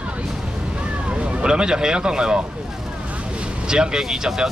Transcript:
有人欲食虾仔讲的无？一项鸡20条。